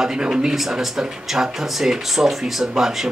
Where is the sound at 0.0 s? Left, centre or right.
Centre.